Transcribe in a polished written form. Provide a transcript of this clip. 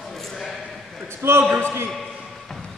Explode, Gooski.